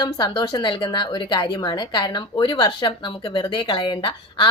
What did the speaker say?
സന്തോഷം നൽകുന്ന ഒരു കാര്യമാണ്. കാരണം ഒരു വർഷം നമുക്ക് വെറുതെ കളയേണ്ട. ആ